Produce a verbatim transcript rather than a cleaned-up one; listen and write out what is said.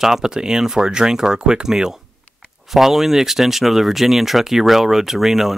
Stop at the inn for a drink or a quick meal. Following the extension of the Virginia and Truckee Railroad to Reno in